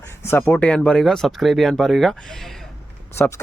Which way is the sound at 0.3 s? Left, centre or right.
Left.